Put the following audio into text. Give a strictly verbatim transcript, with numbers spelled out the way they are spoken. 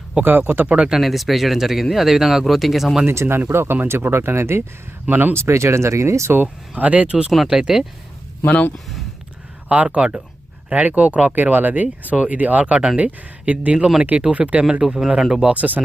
ఒక కొత్త ప్రోడక్ట్ అనేది స్ప్రే చేయడం జరిగింది. అదేవిధంగా గ్రోతింగ్కి సంబంధించిన దాన్ని కూడా ఒక మంచి ప్రోడక్ట్ అనేది మనం స్ప్రే చేయడం జరిగింది. సో అదే చూసుకున్నట్లయితే మనం ఆర్కాట్, రాడికో క్రాప్ కేర్ వాళ్ళది. సో ఇది ఆర్కాట్ అండి. ఇది దీంట్లో మనకి two fifty M L, two fifty రెండు బాక్సెస్.